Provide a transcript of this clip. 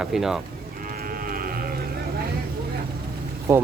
พี่น้อง